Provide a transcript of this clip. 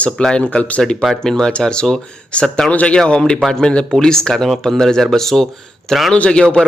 Supply and Kalpasar ડિપાર્ટમેન્ટમાં 497 જગ્યા, home department police ખાતામાં 15,293 જગ્યાઓ પર.